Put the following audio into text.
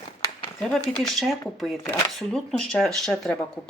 Треба піти ще купити. Абсолютно ще треба купити.